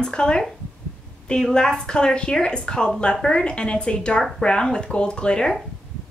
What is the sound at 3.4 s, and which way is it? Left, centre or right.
A woman's voice, left.